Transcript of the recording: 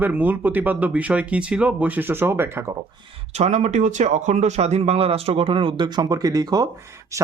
মূল প্রতিপাদ্য বিষয় কি ছিল, বৈশিষ্ট্য সহ ব্যাখ্যা করো। 6 নম্বরটি হচ্ছে অখণ্ড স্বাধীন বাংলা রাষ্ট্র গঠনের উদ্যোগ সম্পর্কে লিখো।